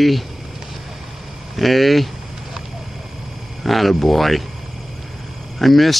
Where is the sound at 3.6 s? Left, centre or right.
Centre.